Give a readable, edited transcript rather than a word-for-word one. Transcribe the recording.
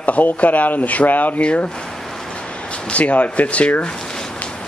The hole cut out in the shroud here. You see how it fits here?